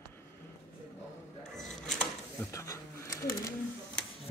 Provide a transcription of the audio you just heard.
Eto.